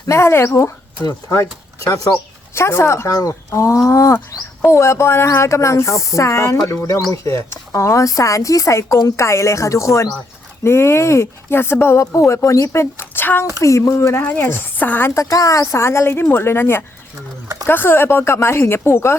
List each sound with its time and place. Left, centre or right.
0.1 s a woman's voice: left
2.6 s a woman's voice: left
13.6 s speech: left
15.1 s a woman's voice: left